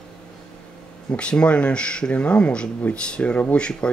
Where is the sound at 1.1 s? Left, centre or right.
Left.